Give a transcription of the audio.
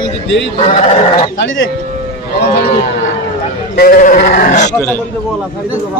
করে।